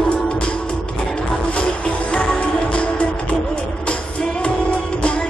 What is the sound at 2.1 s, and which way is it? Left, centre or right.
Music, left.